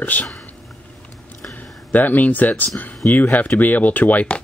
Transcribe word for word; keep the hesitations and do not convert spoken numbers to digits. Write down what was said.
That means that you have to be able to wipe